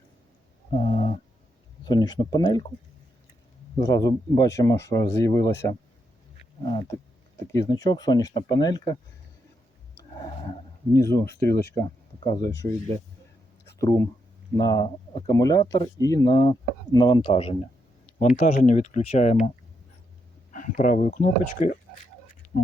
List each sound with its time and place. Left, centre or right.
0.7 s a sound: left
1.8 s speech: centre
3.8 s speech: centre
6.6 s a sound: centre
7.5 s speech: centre
10.0 s roar: centre
10.9 s speech: centre
13.7 s speech: centre; by 19.0 s left
19.1 s a sound: left
20.5 s speech: left